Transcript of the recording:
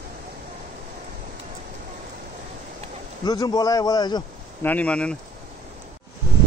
लु जाउँ, बोलायो बोलायो जाउँ, नानी मानेन।